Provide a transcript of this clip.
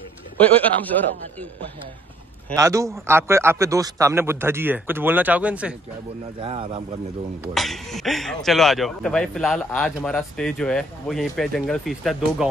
ओए, ओए, आराम से, आराम। दादू, आपके दोस्त सामने बुद्धा जी है, कुछ बोलना चाहोगे इनसे? क्या बोलना चाहे, आराम करने दो उनको। चलो आ जाओ। तो भाई फिलहाल आज हमारा स्टे जो है वो यहीं पे जंगल फीस्टा 2 गाँव।